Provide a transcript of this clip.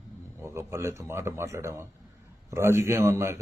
ఒక పల్లెత్తు మాట మాట్లాడామా? రాజకీయం అన్నాక.